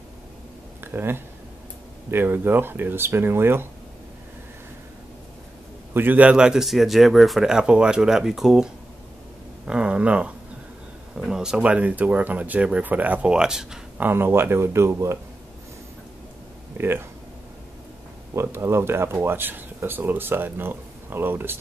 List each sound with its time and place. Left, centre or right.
0.7 s a sound: right
2.0 s speech: right
5.9 s speech: right; by 8.6 s centre
9.7 s speech: centre
11.1 s speech: centre; by 13.3 s right
13.3 s speech: centre
13.9 s speech: right
16.7 s speech: right
18.3 s speech: right